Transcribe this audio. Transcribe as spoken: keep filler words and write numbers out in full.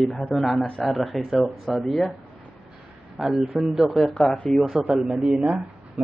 يبحثون عن أسعار رخيصة واقتصادية. الفندق يقع في وسط المدينة.